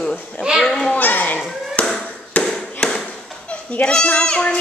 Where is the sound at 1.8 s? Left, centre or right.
Left.